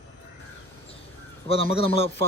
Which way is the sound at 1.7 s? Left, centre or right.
Centre.